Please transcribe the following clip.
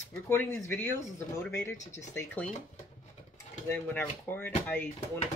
Recording these videos is a motivator to just stay clean. Then when I record, I want to